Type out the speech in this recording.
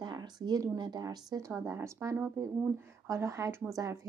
درس، یه دونه درس، سه تا درس، بنا به اون حالا حجم و ظرفیت.